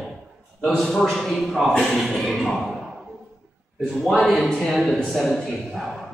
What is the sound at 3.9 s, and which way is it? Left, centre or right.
A man's voice, centre.